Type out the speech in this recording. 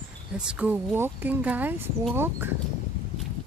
Let's go walking, guys. Walk.